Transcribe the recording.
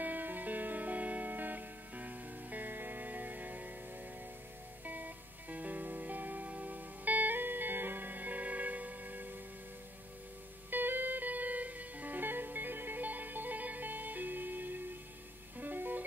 (no speech)